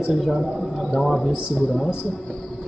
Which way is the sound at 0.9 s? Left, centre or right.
Centre.